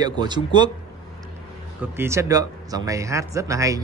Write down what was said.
Của Trung Quốc, cực kỳ chất lượng, dòng này hát rất là hay.